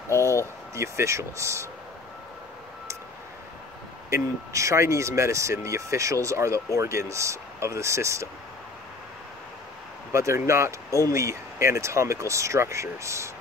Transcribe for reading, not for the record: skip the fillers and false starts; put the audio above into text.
All the officials. In Chinese medicine, the officials are the organs of the system. But they're not only anatomical structures.